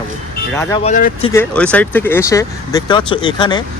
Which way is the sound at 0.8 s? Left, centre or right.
Left.